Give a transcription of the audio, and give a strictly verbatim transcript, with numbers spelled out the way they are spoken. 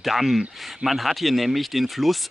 Damm. Man hat hier nämlich den Fluss